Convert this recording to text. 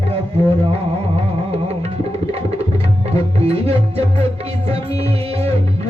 போறோம். பொத்தி வச்ச பொக்கிசமே.